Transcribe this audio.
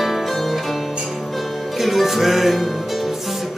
Que no vento se.